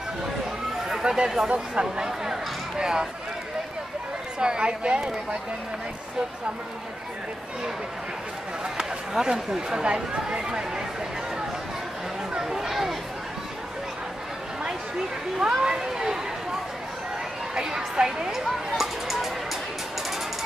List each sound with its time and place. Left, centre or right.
0.8 s a sound: centre
1.5 s speech: right
4.4 s speech: right
8.6 s speech: centre
12.4 s speech: centre
15.5 s speech: centre
17.6 s speech: centre
18.8 s music: centre